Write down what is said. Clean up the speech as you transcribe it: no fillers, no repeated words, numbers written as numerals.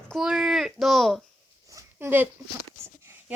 굴, 너. 근데.